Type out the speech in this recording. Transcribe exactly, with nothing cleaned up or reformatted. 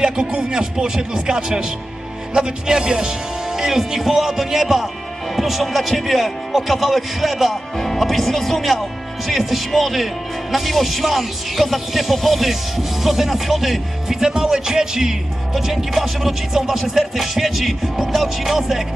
Jako gówniarz po osiedlu skaczesz. Nawet nie wiesz, ilu z nich woła do nieba. Proszą dla ciebie o kawałek chleba, abyś zrozumiał, że jesteś młody. Na miłość mam kozackie powody. Wchodzę na schody, widzę małe dzieci. To dzięki waszym rodzicom wasze serce świeci. Bóg dał ci nosek.